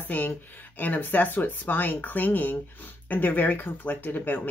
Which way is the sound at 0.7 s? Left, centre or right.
Left.